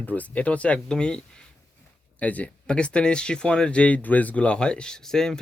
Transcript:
Dress. এটা হচ্ছে একদমই এই যে পাকিস্তানি শিফনের যেই ড্রেসগুলো হয় সেম।